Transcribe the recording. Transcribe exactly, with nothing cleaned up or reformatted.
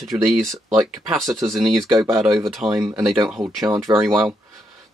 Of these, like capacitors in these, go bad over time and they don't hold charge very well.